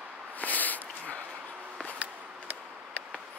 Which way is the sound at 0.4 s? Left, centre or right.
Left.